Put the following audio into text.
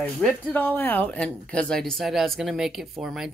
I ripped it all out, and because I decided I was going to make it for my